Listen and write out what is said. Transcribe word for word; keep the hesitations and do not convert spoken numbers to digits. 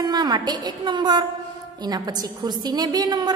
માટે એક નંબર. એના પછી ખુરશીને બે નંબર.